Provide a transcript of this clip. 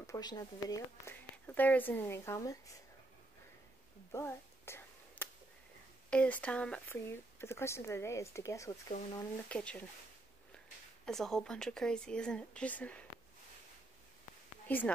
Portion of the video. There isn't any comments, but it is time for you, for the question of the day is to guess what's going on in the kitchen. It's a whole bunch of crazy, isn't it, Jason? He's not.